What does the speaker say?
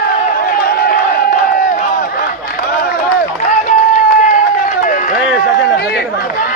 Second.